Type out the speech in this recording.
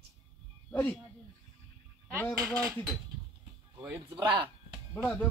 بری. برای رضایتی ده. برا. برا.